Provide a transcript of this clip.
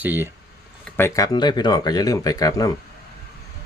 4ไปกลับได้พี่น้องก็อย่าลืมไปกลับน้ำ